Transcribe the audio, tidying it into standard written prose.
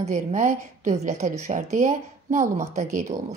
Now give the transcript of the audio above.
Vermək dövlətə düşər deyə məlumatda qeyd olunur.